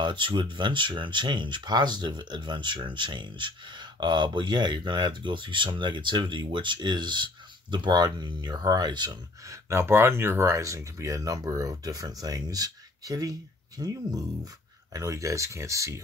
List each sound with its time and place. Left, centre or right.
0.0 s speech: right
9.5 s speech: right